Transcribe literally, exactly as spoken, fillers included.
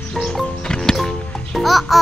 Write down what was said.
Uh-oh.